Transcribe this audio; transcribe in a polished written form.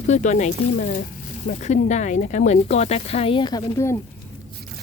พืชตัวไหนที่มาขึ้นได้นะคะ เหมือนกอตะไคร้อะค่ะเพื่อนๆ